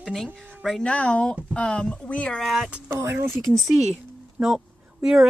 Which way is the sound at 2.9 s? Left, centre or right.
Right.